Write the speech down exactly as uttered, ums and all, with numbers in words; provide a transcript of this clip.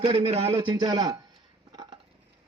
మీరు ఆలోచించాలా.